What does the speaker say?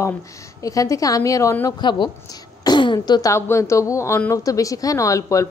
এখান থেকে আমি আর অর্ণব খাবো, তো তবু অর্ণব তো বেশি খায় না, অল্প অল্প।